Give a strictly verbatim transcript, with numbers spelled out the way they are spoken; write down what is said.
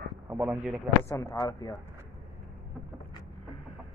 والله نجيب لك العرسة ونتعارف وياها.